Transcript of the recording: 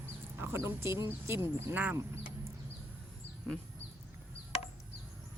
เอาขนมจีนจิ้มน้ำ